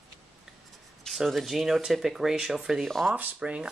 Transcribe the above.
So the genotypic ratio for the offspring